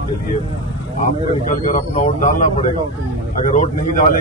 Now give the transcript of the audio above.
के लिए आपको निकल कर अपना वोट डालना पड़ेगा। अगर वोट नहीं डालेंगे।